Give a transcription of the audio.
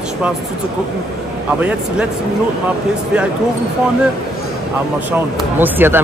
Spaß zuzugucken. Aber jetzt die letzten Minuten war PSV Eindhoven vorne. Aber mal schauen. Musti hat